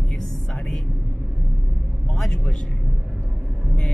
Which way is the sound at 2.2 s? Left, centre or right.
Centre.